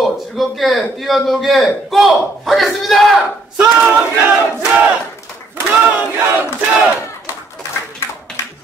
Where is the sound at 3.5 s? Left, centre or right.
Right.